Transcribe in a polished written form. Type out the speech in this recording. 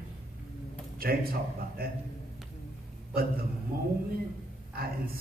James talked about that. But the moment I